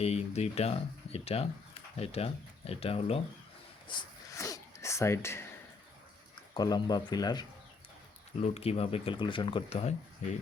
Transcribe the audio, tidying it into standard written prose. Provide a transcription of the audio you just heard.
এই দুইটা, এটা এটা এটা হলো সাইড কলাম বা পিলার লোড কিভাবে ক্যালকুলেশন করতে হয়। এই।